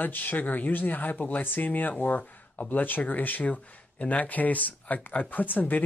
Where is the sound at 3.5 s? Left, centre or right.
Left.